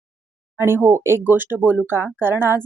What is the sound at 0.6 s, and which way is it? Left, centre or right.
Speech, right.